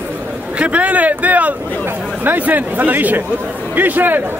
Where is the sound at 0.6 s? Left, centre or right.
Right.